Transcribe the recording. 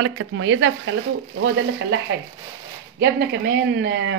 كانت مميزة فخلته هو ده اللي خلاه حلو. جبنا كمان.